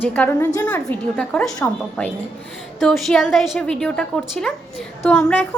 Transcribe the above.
যে কারণের জন্য আর ভিডিওটা করা সম্ভব হয়নি। তো শিয়ালদা এসে ভিডিওটা করছিলাম। তো আমরা এখন